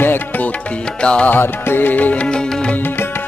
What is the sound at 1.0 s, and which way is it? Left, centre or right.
Music, centre.